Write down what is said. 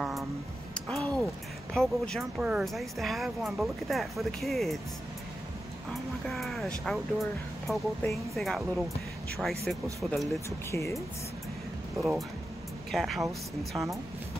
Oh, pogo jumpers. I used to have one, but look at that for the kids. Oh my gosh, outdoor pogo things. They got little tricycles for the little kids. Little cat house and tunnel.